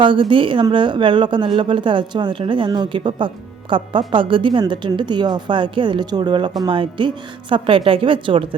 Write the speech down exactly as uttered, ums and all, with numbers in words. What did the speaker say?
പകുതി നമ്മൾ വെള്ളമൊക്കെ നല്ലപോലെ തിളച്ച് വന്നിട്ടുണ്ട്. ഞാൻ നോക്കിയപ്പോൾ കപ്പ പകുതി വെന്തിട്ടുണ്ട്. തീ ഓഫാക്കി അതിൽ ചൂടുവെള്ളമൊക്കെ മാറ്റി സെപ്പറേറ്റാക്കി വെച്ച് കൊടുത്തു.